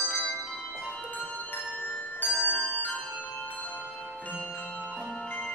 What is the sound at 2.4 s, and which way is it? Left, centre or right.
Bell, left.